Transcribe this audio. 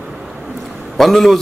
పన్నులు.